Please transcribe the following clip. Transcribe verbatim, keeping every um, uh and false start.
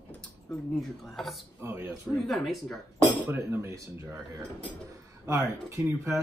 Oh, you need your glass. Oh, yes. Ooh, you got a mason jar. I'll put it in a mason jar here. All right, can you pass?